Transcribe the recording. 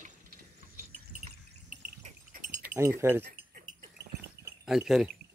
انج پھیر، انج پھیر۔